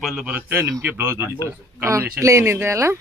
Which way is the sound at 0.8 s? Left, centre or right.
Right.